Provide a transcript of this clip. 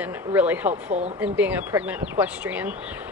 Really helpful in being a pregnant equestrian.